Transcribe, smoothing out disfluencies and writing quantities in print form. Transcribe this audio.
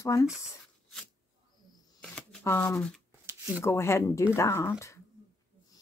Ones, you go ahead and do that.